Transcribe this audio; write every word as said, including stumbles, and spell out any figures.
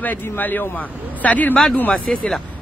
Bɛ di maliyɛnw ma, c'est à dire n b'a d'u ma sese la.